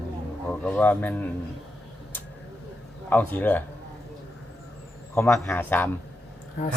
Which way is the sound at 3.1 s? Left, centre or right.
Centre.